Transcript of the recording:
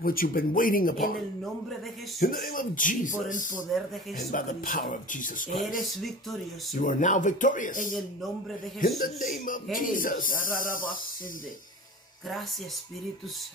What you've been waiting upon. En el nombre de Jesús. In the name of Jesus. Por el poder de And by the Jesucristo. power of Jesus Christ. Eres victorioso. You are now victorious. En el nombre de Jesús. In the name of Hey, Jesus. Gracias, Espíritu Santo.